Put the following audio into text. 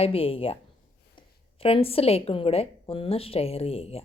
ചെയ്യുക, ഫ്രണ്ട്സിലേക്കും കൂടെ ഒന്ന് ഷെയർ ചെയ്യുക.